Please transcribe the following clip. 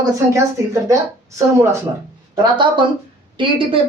संख्या असतील तर त्या सहमूळ असणार. तर आता आपण TET.